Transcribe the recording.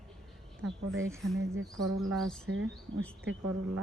তারপরে এখানে যে করলা আছে, উস্তে করলা।